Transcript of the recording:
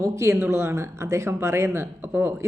നോക്കി എന്നുള്ളതാണ് അദ്ദേഹം പറയുന്നത്. അപ്പോൾ